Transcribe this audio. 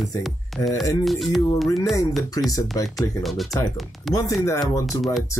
Anything. And you rename the preset by clicking on the title. One thing that I want to write.